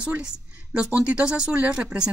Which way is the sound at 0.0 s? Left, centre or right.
Centre.